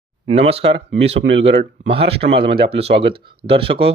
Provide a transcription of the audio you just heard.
नमस्कार, मी स्वप्नील गरड, महाराष्ट्र माझामध्ये आपलं स्वागत. दर्शको.